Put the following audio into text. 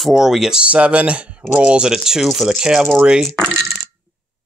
4, we get 7 rolls at a 2 for the cavalry.